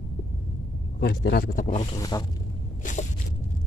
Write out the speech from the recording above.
Oke, istirahat, kita pulang ke hotel.